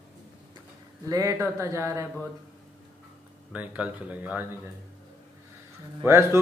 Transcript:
Late होता जा रहा है बहुत। नहीं, कल चलेंगे, आज नहीं जाएंगे। वैसे।